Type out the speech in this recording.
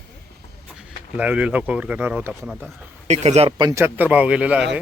Live लिलाव cover करणार आहोत आपण आता. 1075 भाव गेलेला आहे.